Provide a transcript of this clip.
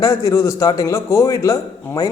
2020 ஸ்டார்டிங்கில் கோவிடில்.